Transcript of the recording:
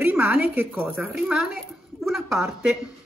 Rimane che cosa? Rimane una parte.